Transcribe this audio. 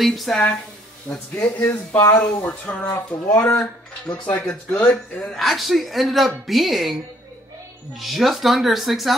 Sleep sack. Let's get his bottle. We'll turn off the water. Looks like it's good. And it actually ended up being just under 6 ounces.